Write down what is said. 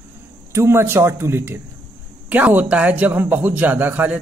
Too much और to little. क्या होता है जब हम बहुत ज़्यादा खा लेते?